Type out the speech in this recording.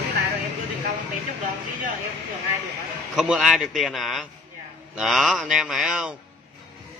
Lại rồi em đưa tiền công em chút được chứ giờ em không mượn ai được. Không mượn ai được tiền hả? Đó, anh em thấy không?